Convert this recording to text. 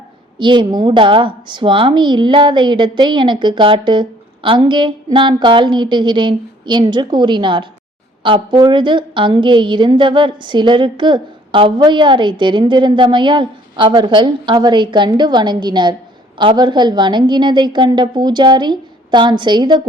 ஏ மூடா, சுவாமி இல்லாத இடத்தை எனக்கு காட்டு, அங்கே நான் கால் நீட்டுகிறேன் என்று கூறினார். அப்பொழுது அங்கே இருந்தவர் சிலருக்கு ஔவையாரை தெரிந்திருந்தமையால் அவர்கள் அவரை கண்டு வணங்கினர். அவர்கள் வணங்கினதைக் கண்ட பூஜாரி தான் செய்த